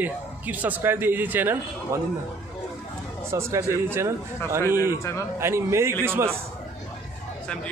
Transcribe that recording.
Keep subscribe the AJ channel भनिदिनु न, subscribe the AJ channel. अनि मेरी क्रिसमस।